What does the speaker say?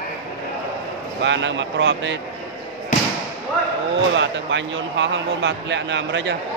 បាទនៅមួយគ្រាប់នេះអូយបាទទៅបាញ់យន្តហោះហ្នឹងបងបាទធ្លាក់នៅអាមេរិក។